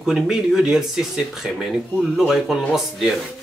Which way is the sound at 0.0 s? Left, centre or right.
Centre.